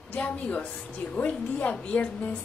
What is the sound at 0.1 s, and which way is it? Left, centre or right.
A woman's voice, left.